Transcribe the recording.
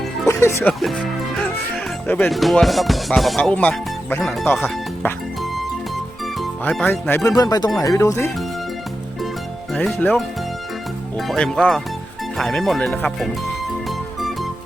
อุ๊ยเชอร์เบตกลัวนะครับบ่าวป๊าอุ้มมาไปข้างหลังต่อค่ะไป ไปไปไหนเพื่อนๆไปตรงไหนไปดูสิ ไหนเร็ว โอ้พ่อเอ็มก็ถ่ายไม่หมดเลยนะครับผม